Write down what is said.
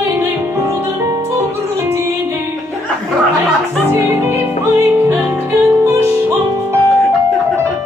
Name Prudent to Grudini and see if I can get a shop.